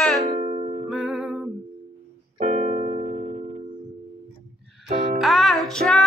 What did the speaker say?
Moon. I try.